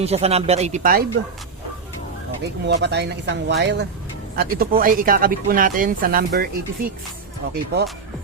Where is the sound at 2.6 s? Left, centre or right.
Right.